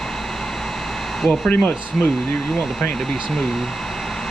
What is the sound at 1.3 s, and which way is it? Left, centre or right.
Speech, left.